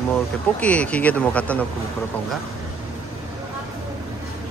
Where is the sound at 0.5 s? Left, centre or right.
Centre.